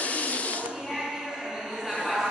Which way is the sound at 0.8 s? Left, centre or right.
Centre.